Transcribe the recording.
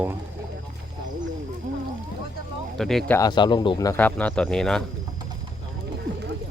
ตัวนี้จะเอาเสาลงหลุมนะครับนะตอนนี้นะ